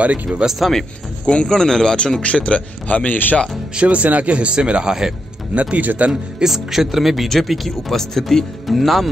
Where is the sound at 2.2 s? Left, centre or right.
Left.